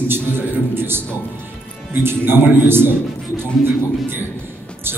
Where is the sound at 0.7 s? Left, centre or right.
Right.